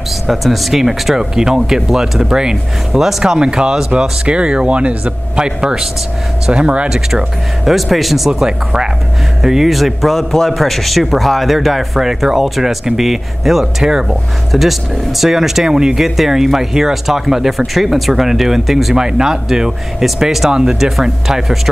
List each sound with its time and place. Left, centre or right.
0.3 s speech: centre; by 6.9 s right
6.9 s a man's voice: centre
8.3 s a man's voice: centre